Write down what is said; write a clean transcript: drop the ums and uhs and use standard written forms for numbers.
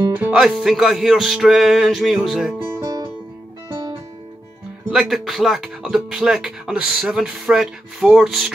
I think I hear strange music, like the clack of the pleck on the 7th fret, 4th string.